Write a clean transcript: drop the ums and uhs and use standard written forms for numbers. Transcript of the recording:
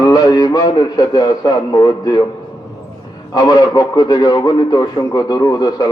আল্লাহ, ইমানের সাথে আসান মউত দিও। আমরার পক্ষ থেকে অগণিত অসংখ্য দরুদ ও সালাম।